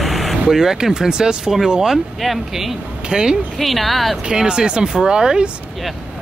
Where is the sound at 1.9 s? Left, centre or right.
Centre.